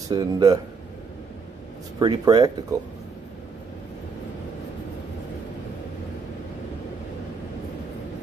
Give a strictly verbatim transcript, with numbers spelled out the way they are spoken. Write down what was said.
And uh, it's pretty practical.